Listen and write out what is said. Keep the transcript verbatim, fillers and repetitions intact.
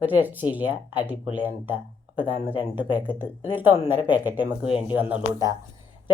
ഒരു രക്ഷയില്ല, അടിപൊളിയാണ് കേട്ടോ. അപ്പോൾ ഇതാണ് രണ്ട് പാക്കറ്റ്. ഇതിലത്തെ ഒന്നര പാക്കറ്റ് നമുക്ക് വേണ്ടി വന്നുള്ളൂ കേട്ടോ.